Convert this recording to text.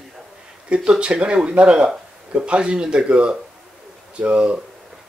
그 또 최근에 우리나라가 그 80년대.